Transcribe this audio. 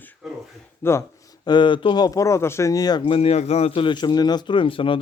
Хороший. Да. Того апарата ще ніяк ми ніяк з Анатолійовичем не настроїмося. Надо.